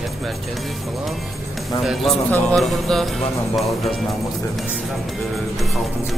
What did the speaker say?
Mərkəzi falan. Mən Tədris otağı var burada. Bunlarla bağlı biraz məlumat vermək istəyirəm. 46-cı.